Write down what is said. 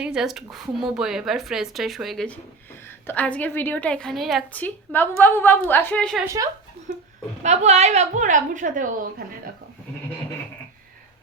Just ঘুমোবো এবার, fresh ট্রেশ হয়ে গেছি। তো আজকে ভিডিওটা এখানেই রাখছি। বাবু বাবু বাবু, আসো এসো এসো বাবু, আয় বাবু। ওর আব্বুর সাথে ও ওখানে দেখো।